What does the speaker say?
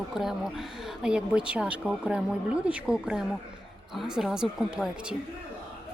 Окремо, а якби чашка окремо і блюдечко окремо, а зразу в комплекті.